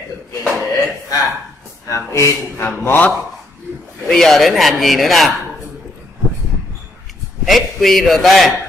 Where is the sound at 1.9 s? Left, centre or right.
Left.